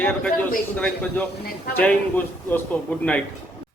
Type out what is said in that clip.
Share કરજો, subscribe કરજો. જય હિન્દ દોસ્તો, ગુડ નાઇટ.